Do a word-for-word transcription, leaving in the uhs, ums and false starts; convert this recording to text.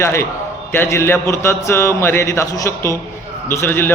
आहे त्या जिल्ह्यापुरताच मर्यादित असू शकतो. दुसऱ्या जिल्ह्या.